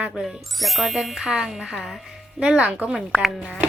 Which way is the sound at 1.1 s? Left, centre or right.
Centre.